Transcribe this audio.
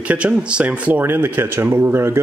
Kitchen, same flooring in the kitchen, but we're going to go